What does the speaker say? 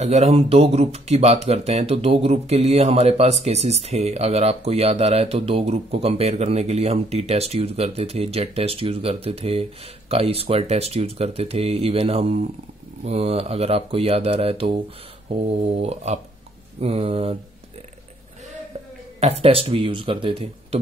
अगर हम दो ग्रुप की बात करते हैं तो दो ग्रुप के लिए हमारे पास केसेस थे। अगर आपको याद आ रहा है तो दो ग्रुप को कंपेयर करने के लिए हम T test use करते थे, Z test use करते थे, chi square test use करते थे। इवन हम अगर आपको याद आ रहा है तो वो आप एफ टेस्ट भी यूज करते थे। तो।